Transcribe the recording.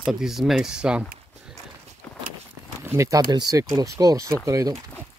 Dismessa a metà del secolo scorso, credo.